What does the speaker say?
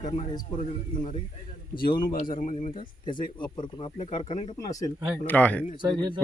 करणारे, स्पोर करणारे जीवाणू बाजारामध्ये मिळतात, त्याचे वापर करून आपल्या कारखान्याकडे पण असेल. आहे. आहे.